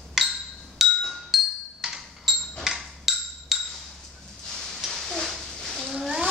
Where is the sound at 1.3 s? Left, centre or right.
Centre.